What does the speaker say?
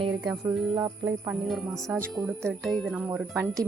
இருக்கேன். ஃபுல்லாக அப்ளை பண்ணி ஒரு மசாஜ் கொடுத்துட்டு இது நம்ம ஒரு 20